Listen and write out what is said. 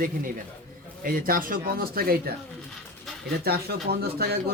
দেখে নেবেন। এই যে 450 টাকা, এটা 450 টাকা।